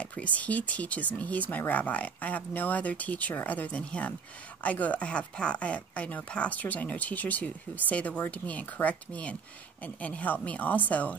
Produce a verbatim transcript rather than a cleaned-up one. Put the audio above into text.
Priest. He teaches me. He's my rabbi. I have no other teacher other than him. I go, I have, pa- I have, I know pastors, I know teachers who, who say the word to me and correct me and, and, and help me also.